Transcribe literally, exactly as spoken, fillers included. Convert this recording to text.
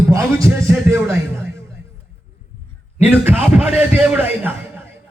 బాగు చేసే దేవుడు ఆయన, నిన్ను కాపాడే దేవుడు ఆయన.